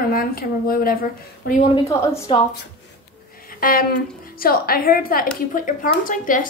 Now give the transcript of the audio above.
Cameraman, camera boy, whatever. What do you want to be called? Stop. So I heard that if you put your palms like this,